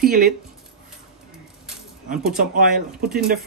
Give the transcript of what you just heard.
Peel it and put some oil, put in the